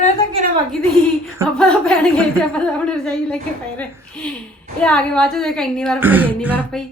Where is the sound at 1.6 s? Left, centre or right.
Centre.